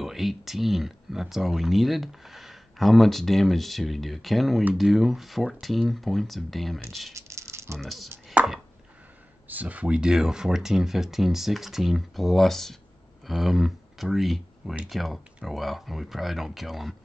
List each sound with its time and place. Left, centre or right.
0.0 s speech: centre
7.2 s a sound: right
7.8 s speech: centre
8.4 s chopping: right
9.5 s speech: right
9.9 s speech: centre